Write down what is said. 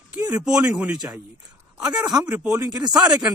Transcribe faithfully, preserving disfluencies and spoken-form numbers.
कि रिपोलिंग होनी चाहिए। अगर हम रिपोलिंग के लिए सारे।